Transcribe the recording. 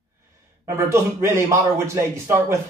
Remember, it doesn't really matter which leg you start with.